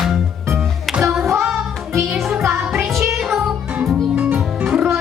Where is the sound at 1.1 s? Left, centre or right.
Centre.